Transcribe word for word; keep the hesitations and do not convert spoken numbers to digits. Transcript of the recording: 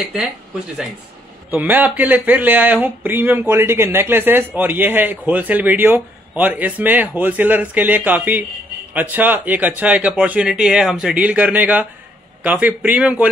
देखते हैं कुछ डिजाइन। तो मैं आपके लिए फिर ले आया हूँ प्रीमियम क्वालिटी के नेकलेसेस और ये है एक होलसेल वीडियो और इसमें होलसेलर्स के लिए काफी अच्छा एक अच्छा एक अपॉर्चुनिटी है हमसे डील करने का। काफी प्रीमियम क्वालिटी।